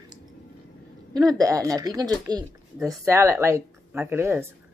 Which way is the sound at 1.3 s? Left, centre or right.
Centre.